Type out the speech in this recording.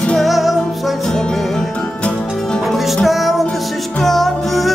Não sem saber onde está, onde se esconde.